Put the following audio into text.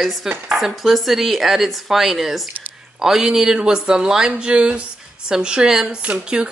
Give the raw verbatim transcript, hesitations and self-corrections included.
Simplicity at its finest. All you needed was some lime juice, some shrimp, some cucumbers.